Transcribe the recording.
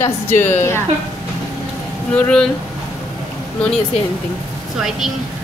Je. Yeah. Nurul, no need to say anything. So I think.